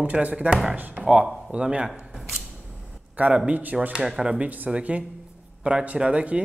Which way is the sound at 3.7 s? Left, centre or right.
Centre.